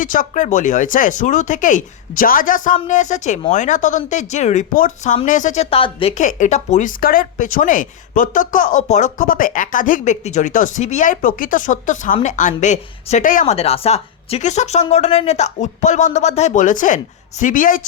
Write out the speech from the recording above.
চক্রের বলি হয়েছে। শুরু থেকেই যা যা সামনে এসেছে, ময়না তদন্তের যে রিপোর্ট সামনে এসেছে তা দেখে এটা পরিষ্কারের পেছনে প্রত্যক্ষ ও পরোক্ষভাবে একাধিক ব্যক্তি জড়িত। সিবিআই প্রকৃত সত্য সামনে আনবে, সেটাই আমাদের আশা। চিকিৎসক সংগঠনের নেতা উৎপল বন্দ্যোপাধ্যায় বলেছেন, সিবিআই।